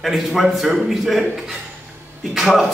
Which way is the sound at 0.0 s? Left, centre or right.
Centre.